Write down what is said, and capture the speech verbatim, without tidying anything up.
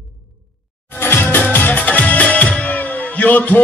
Yo.